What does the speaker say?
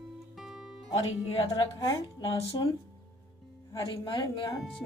और ये अदरक है, लहसुन, हरी मिर्च।